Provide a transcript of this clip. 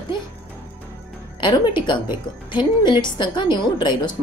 ಮತ್ತು ಅರೋಮೆಟಿಕ್ ಆಗಬೇಕು. 10 ಮಿನಿಟ್ಸ್ ತನಕ ನೀವು ಡ್ರೈ ರೋಸ್ಟ್.